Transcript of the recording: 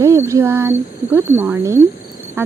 Everyone, good morning.